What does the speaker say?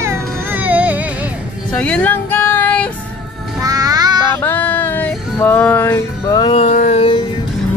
So, yun lang guys. Bye! Bye-bye! Bye! Bye!